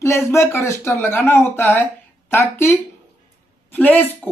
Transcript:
Flashback arrester लगाना होता है ताकि फ्लैश को।